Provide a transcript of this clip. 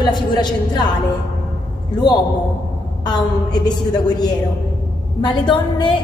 La figura centrale, l'uomo, è vestito da guerriero, ma le donne